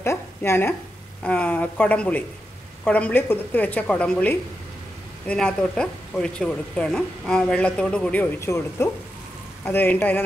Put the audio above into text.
ഞാൻ കൊടംപുളി കുതിർത്ത് വെച്ച കൊടംപുളി ഇതിനകത്തോട്ട് ഒഴിച്ചു കൊടുക്കുകയാണ്. ആ വെള്ളത്തോടു കൂടി ഒഴിച്ചു കൊടുത്തു. അത് കഴിഞ്ഞിട്ട് അതിനെ